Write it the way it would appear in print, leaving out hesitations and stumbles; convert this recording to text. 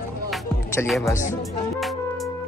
चलिए बस।